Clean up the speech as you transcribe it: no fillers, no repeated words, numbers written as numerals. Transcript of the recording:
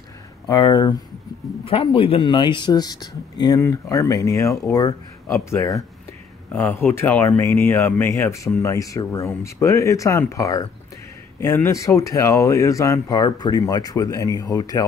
Are probably the nicest in Armenia or up there. Hotel Armenia may have some nicer rooms, but it's on par. And this hotel is on par pretty much with any hotel.